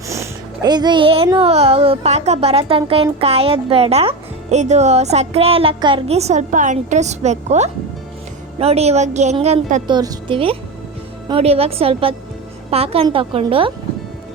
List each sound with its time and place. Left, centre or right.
0.1 s speech: centre
9.8 s speech: centre